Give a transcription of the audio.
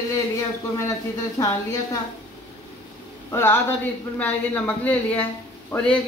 ले लिया, उसको मैंने अच्छी तरह छान लिया था। और आधा टीस्पून मैंने ये नमक ले लिया है और एक।